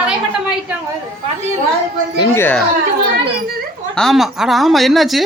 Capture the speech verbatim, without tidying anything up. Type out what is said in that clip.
எங்க? ஆமா, அட ஆமா, என்னாச்சு?